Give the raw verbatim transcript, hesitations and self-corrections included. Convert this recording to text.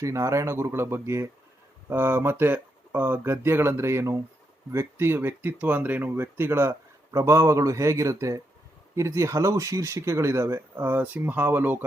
ಶ್ರೀ ನಾರಾಯಣ ಗುರುಗಳ ಬಗ್ಗೆ, ಮತ್ತು ಗದ್ಯಗಳಂದರೆ ಏನು, ವ್ಯಕ್ತಿ ವ್ಯಕ್ತಿತ್ವ ಅಂದರೆ ಏನು, ವ್ಯಕ್ತಿಗಳ ಪ್ರಭಾವಗಳು ಹೇಗಿರುತ್ತೆ, ಈ ರೀತಿ ಹಲವು ಶೀರ್ಷಿಕೆಗಳಿದ್ದಾವೆ. ಸಿಂಹಾವಲೋಕನ.